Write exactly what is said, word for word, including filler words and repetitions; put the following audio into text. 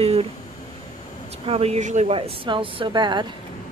It's probably usually why it smells so bad.